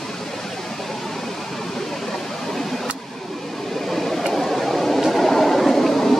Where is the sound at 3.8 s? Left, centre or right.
Centre.